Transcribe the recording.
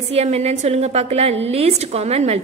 LCM என்னன்னு சொல்லுங்க பார்க்கலாம். Least common.